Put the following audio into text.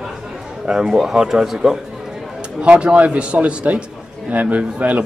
And what hard drives it got? Hard drive is solid state, and we're available.